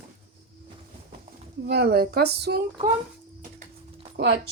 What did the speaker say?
Велика сумка.